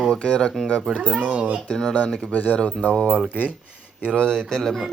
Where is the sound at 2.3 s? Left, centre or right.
Left.